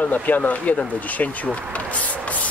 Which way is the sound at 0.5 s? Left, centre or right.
Left.